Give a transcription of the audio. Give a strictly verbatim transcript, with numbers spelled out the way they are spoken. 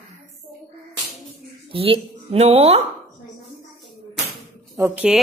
Ye- no. Okay.